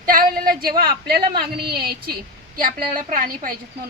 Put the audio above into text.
त्यावेळेला जेव्हा आपल्याला मागणी यायची की आपल्याला प्राणी पाहिजेत म्हणून.